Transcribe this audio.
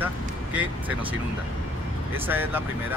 Que se nos inunda. Esa es la primera.